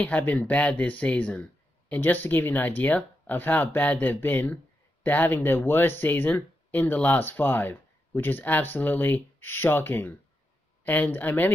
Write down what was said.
Have been bad this season, and just to give you an idea of how bad they've been, they're having their worst season in the last five, which is absolutely shocking. And I mainly